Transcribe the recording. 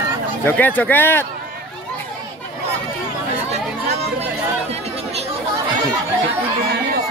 Joget, joget.